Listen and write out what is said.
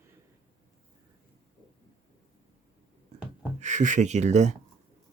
Şu şekilde.